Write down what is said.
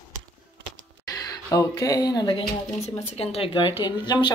Okay, nalagay natin si Matsa Kindergarten. Hindi naman siya.